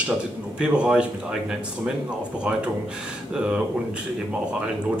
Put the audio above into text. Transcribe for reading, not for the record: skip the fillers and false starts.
Ausgestatteten OP-Bereich mit eigener Instrumentenaufbereitung und eben auch allen notwendigen.